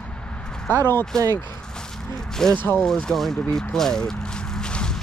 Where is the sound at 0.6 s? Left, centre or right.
Left.